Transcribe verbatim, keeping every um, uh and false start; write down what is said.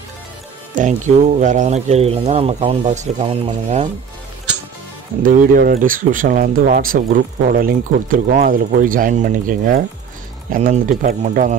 Thank you. வேறு எதனா கேள்விகள் இருந்தால் நம்ம கமெண்ட் பாக்ஸில் கமெண்ட் பண்ணுங்கள். இந்த வீடியோட டிஸ்கிரிப்ஷனில் வந்து வாட்ஸ்அப் குரூப்போட லிங்க் கொடுத்துருக்கோம், அதில் போய் ஜாயின் பண்ணிக்கோங்க. எந்தெந்த டிபார்ட்மெண்ட்டோ அந்த.